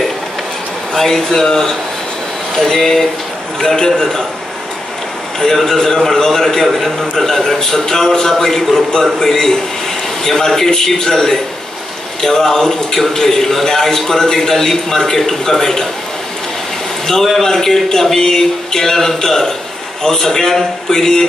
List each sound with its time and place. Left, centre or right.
0.9 s a man's voice: centre
5.4 s a man's voice: centre
6.6 s a man's voice: centre
8.5 s a man's voice: centre
17.4 s a man's voice: centre